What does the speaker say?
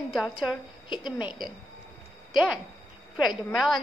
Daughter hit the maiden. Then break the melon.